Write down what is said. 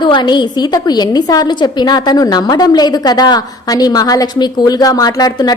అని సీతకు ఎన్నిసార్లు చెప్పినా తను నమ్మడం లేదు కదా అని మహాలక్ష్మి కూల్గా మాట్లాడుతున్న.